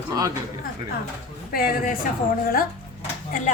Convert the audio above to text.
അപ്പോൾ ഏകദേശം ഫോണുകൾ.